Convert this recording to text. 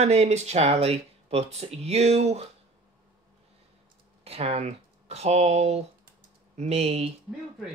Name is Charlie, but you can call me Mildred.